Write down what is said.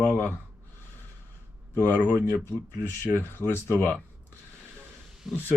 Пеларгонія плющелистова. Ну, все.